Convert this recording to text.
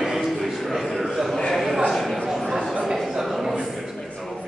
Police are out there.